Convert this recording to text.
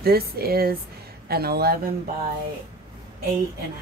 This is an 11 by 8.5.